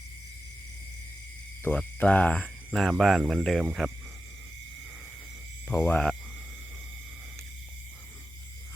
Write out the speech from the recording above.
ตรวจตราหน้าบ้านเหมือนเดิมครับ เพราะว่า